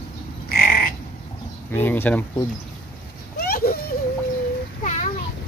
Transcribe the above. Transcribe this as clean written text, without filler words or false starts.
Humihingi siya ng food.